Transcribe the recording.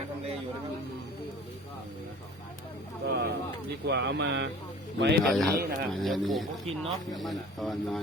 ก็ดีกว่าเอามาไว้แบบนี้นะฮะเดี๋ยวปลูกเขากินเนาะ ก็นอน